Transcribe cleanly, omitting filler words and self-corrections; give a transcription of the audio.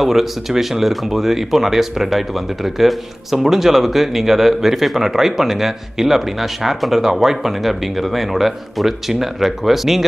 ஒரு சுச்சுவேஷனில் இருக்கும்போது இப்போ நிறைய ஸ்ப்ரெட் ஆகிட்டு வந்துட்டு இருக்கு. ஸோ முடிஞ்ச அளவுக்கு நீங்கள் அதை வெரிஃபை பண்ண ட்ரை பண்ணுங்க. இல்லை அப்படின்னா ஷேர் பண்ணுறதை அவாய்ட் பண்ணுங்க அப்படிங்கிறது தான் என்னோட ஒரு சின்ன ரெக்வஸ்ட். நீங்கள்.